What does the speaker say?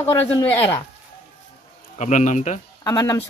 করার জন্য এরা। আপনার নামটা? আমার নাম।